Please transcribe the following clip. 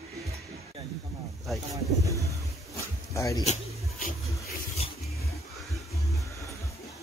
Alrighty.